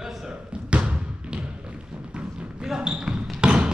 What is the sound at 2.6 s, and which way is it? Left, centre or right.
Basketball bounce, centre.